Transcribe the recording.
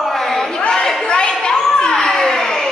He brought it right back to you.